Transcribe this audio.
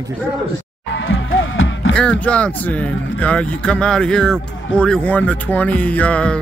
Aaron Johnson, you come out of here 41-20.